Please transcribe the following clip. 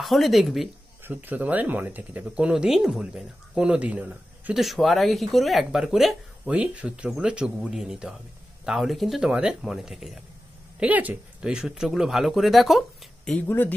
তাহলে দেখবে সূত্র তোমাদের মনে থেকে যাবে, কোনো দিন ভুলবে না, কোনো দিনও না। শুধু শোয়ার আগে কি করবে, একবার করে ওই সূত্রগুলো চোখ বুলিয়ে নিতে হবে, তাহলে কিন্তু তোমাদের মনে থেকে যাবে। ঠিক আছে? তো এই সূত্রগুলো ভালো করে দেখো, এইগুলো।